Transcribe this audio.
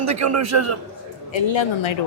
എന്തൊക്കെയുണ്ട് വിശേഷം? എല്ലാം നന്നായിട്ട്.